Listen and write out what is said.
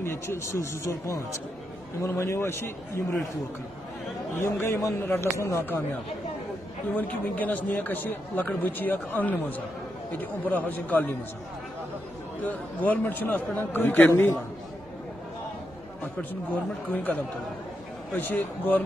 ییٚتہِ چھِ سٕہہ زٕ ژور پانٛژھ، یِمن وَنیو اَسہِ یِم رٔٹۍتوکھ، یِم گٔے یِمن رَٹنَس منٛز ناکامیاب۔ اِوٕن کہِ وٕنکیٚنَس نِیَکھ اَسہِ لۄکٕٹ بٔچی اکھ آنٛگنہٕ منٛز، ییٚتہِ اوٚمپورہ ہاوسِنٛگ کالنی منٛز۔ تہٕ گورمٮ۪نٛٹ چھُنہٕ اَتھ پٮ۪ٹھ کٕہٕنۍ قدم تُلان، اَتھ پٮ۪ٹھ چھُنہٕ گورمٮ۪نٛٹ کٕہٕنۍ قدم تُلان۔ أسۍ چھِ گورمٮ۪نٛٹ۔